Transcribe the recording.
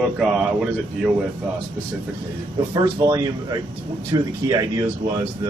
What does it deal with specifically? The first volume, two of the key ideas was the